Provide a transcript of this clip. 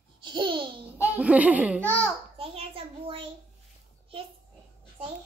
Hey, no. Say here's a boy. Say.